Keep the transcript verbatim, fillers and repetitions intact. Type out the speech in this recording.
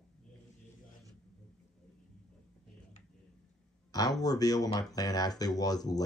I will reveal what my plan actually was later.